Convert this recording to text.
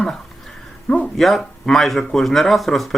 Ну, я майже кожен раз розповідаю.